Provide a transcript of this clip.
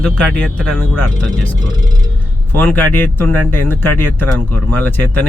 ఎందుకు కట్ చేస్తాడని కూడా అర్థం చేసుకోరు. ఫోన్ కట్ చేస్తుండంటే ఎందుకు కట్ చేస్తారు అనుకోరు, మళ్ళీ చేస్తూనే.